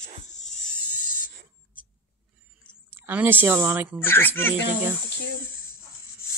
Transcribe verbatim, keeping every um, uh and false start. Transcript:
I'm gonna see how long I can get this video to go. The cube.